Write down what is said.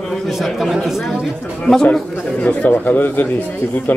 Exactamente esa es la idea. Más o menos. Los trabajadores del Instituto